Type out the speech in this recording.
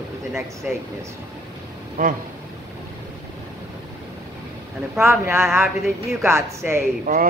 With an ex-Satanist. And they're probably not happy that you got saved.